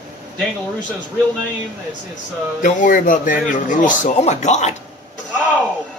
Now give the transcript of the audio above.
Daniel LaRusso's real name. It's Don't worry about Daniel LaRusso. Oh my God! Oh!